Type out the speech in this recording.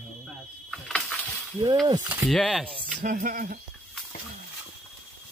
Yes. Yes.